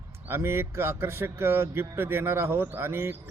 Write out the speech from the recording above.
आम्ही एक आकर्षक गिफ्ट देणार आहोत आणि.